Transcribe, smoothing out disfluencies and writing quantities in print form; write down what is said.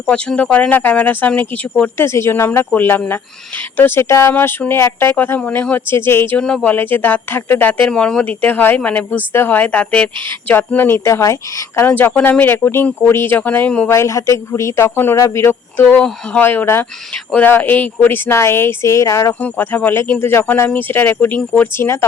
পছন্দ করে না ক্যামেরার সামনে কিছু করতে, সেই জন্য আমরা করলাম না। তো সেটা আমার শুনে একটাই কথা মনে হচ্ছে যে এই জন্য বলে যে দাঁত থাকতে দাঁতের মর্ম দিতে হয়, মানে বুঝতে হয়, দাঁতের যত্ন নিতে হয়। কারণ যখন আমি রেকর্ডিং করি, যখন আমি মোবাইল হাতে ঘুরি, তখন ওরা বিরক্ত হয়, ওরা ওরা এই করিস না, এই সেই নানা রকম কথা বলে। কিন্তু যখন আমি সেটা রেকর্ডিং করছি না।